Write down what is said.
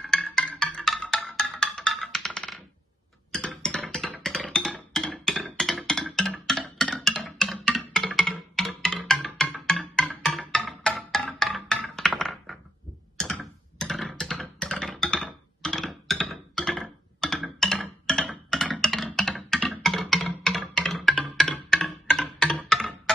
(no speech)